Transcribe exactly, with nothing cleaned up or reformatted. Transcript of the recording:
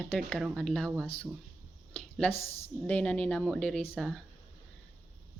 Third karong adlaw, so last day na ni namo diri sa.